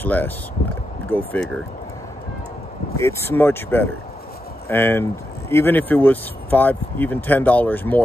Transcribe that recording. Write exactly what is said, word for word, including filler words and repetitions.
Less. Go figure. It's much better. And even if it was five, even ten dollars more,